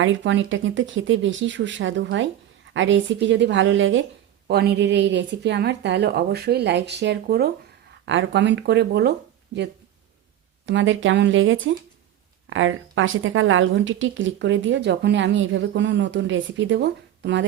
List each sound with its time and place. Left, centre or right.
0.0 s a woman's voice: right
10.7 s a woman's voice: right